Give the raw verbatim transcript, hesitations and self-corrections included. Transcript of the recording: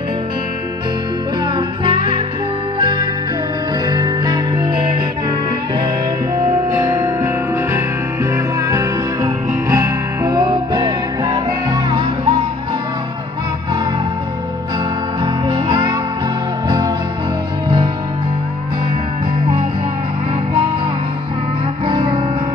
Wong sakuatku mencintaimu. Ku berharap engkau mengerti, di hati ini hanya ada kamu.